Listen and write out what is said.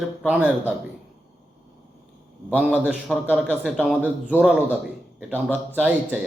প্রাণের দাবি। বাংলাদেশ সরকারের কাছে এটা আমাদের জোরালো দাবি, এটা আমরা চাই চাই।